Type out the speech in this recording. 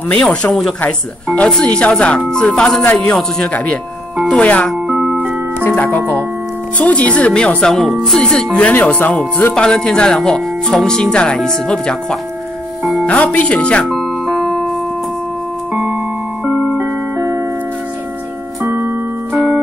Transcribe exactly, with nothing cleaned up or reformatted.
没有生物就开始，而次级消长是发生在原有族群的改变。对呀、啊，先打勾勾。初级是没有生物，次级是原有生物，只是发生天灾人祸，重新再来一次会比较快。然后 B 选项。